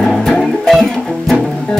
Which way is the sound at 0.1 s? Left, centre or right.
Centre.